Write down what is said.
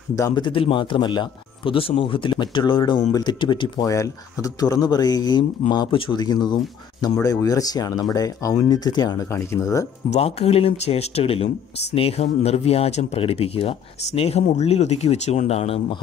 ദാമ്പത്യത്തിൽ മാത്രമല്ല, പൊതുസമൂഹത്തിൽ മറ്റുള്ളവരുടെ മുമ്പിൽ തെറ്റുപറ്റിപ്പോയാൽ അത് തുറന്നു പറയുകയും മാപ്പ് ചോദിക്കുന്നതും നമ്മുടെ ഉയർച്ചയാണ്, നമ്മുടെ ഔന്നത്യത്തെയാണ് കാണിക്കുന്നത്. വാക്കുകളിലും ചേഷ്ടകളിലും സ്നേഹം നിർവ്യാജം പ്രകടിപ്പിക്കുക. സ്നേഹം ഉള്ളിലൊതുക്കി വെച്ചുകൊണ്ടാണ്.